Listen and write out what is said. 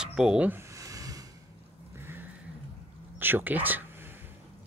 Ball, chuck it.